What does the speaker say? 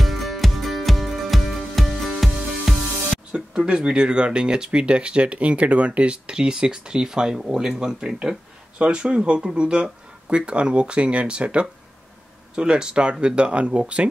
So today's video regarding HP DeskJet Ink Advantage 3635 all-in-one printer. So I'll show you how to do the quick unboxing and setup. So let's start with the unboxing.